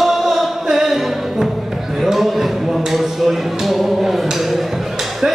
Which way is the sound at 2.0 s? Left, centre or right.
Centre.